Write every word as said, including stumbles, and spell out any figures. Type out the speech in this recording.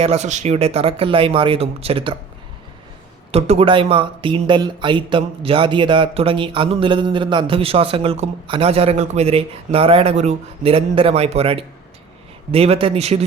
കേരള സൃഷ്ടിയുടെ തറക്കല്ലായി മാറിയതും ചരിത്രം. തൊട്ടുകൂടായ്മ, തീണ്ടൽ, അയിത്തം, ജാതീയത തുടങ്ങി അന്നു നിലനിന്നിരുന്ന അന്ധവിശ്വാസങ്ങൾക്കും അനാചാരങ്ങൾക്കുമെതിരെ നാരായണഗുരു നിരന്തരമായി പോരാടി. ദൈവത്തെ നിഷേധിച്ചു.